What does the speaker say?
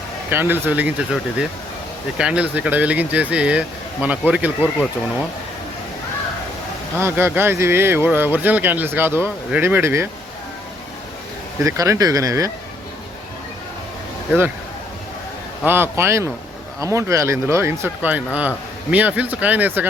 Candles వెలిగించే చోటు ఇది. ఈ క్యాండిల్స్ ఇక్కడ వెలిగించేసి మన కోరికలు కోరుకోవచ్చు మనము. గాయస్, ఇవి ఒరిజినల్ క్యాండిల్స్ కాదు, రెడీమేడ్ ఇవి. ఇది కరెంట్ కానీ ఇవి ఏదో కాయిన్ అమౌంట్ వేయాలి ఇందులో. ఇన్సర్ట్ కాయిన్, మియా ఫిల్స్ కాయిన్ వేస్తే.